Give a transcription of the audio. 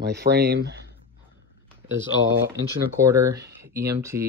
My frame is all 1.25 inch EMT.